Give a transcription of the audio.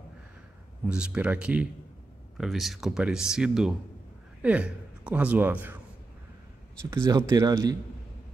Vamos esperar aqui para ver se ficou parecido. É, ficou razoável. Se eu quiser alterar ali,